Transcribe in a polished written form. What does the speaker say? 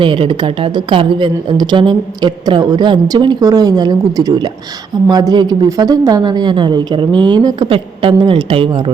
നേരം എടുക്കാം കേട്ടോ. അത് കറി എന്നിട്ടാണ് എത്ര ഒരു 5 മണിക്കൂർ കഴിഞ്ഞാലും കുതിരൂല, അമ്മാതിരിയായിരിക്കും ബീഫ്. അതെന്താണെന്നാണ് ഞാൻ ആലോചിക്കാറ്. മീനൊക്കെ പെട്ടെന്ന് മെൽട്ടായി മാറും.